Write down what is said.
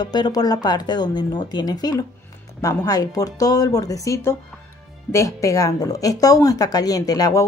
Pero por la parte donde no tiene filo. Vamos a ir por todo el bordecito despegándolo. Esto aún está caliente, el agua.